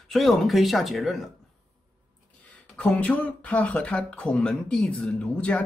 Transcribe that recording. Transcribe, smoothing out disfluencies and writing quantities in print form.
所以我们可以下结论了，孔丘他和他孔门弟子儒家。